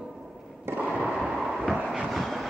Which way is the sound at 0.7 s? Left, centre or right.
Right.